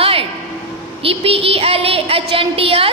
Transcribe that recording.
EPELAHNTS.